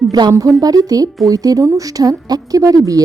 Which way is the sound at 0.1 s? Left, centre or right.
Right.